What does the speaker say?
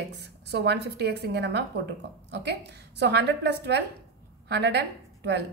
X. So 150x இங்கே நம்ம போட்டிருக்கோம். Okay, so 100 plus 12, 112.